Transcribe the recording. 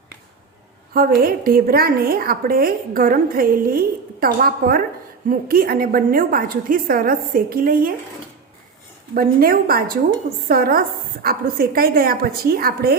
હવે ઢેબરાને આપણે ગરમ થયેલી તવા પર મૂકી અને બંને બાજુથી સરસ શેકી લઈએ. બંને બાજુ સરસ આપણું શેકાઈ ગયા પછી આપણે